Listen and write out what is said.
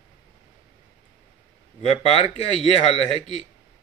व्यापार का ये हाल है कि।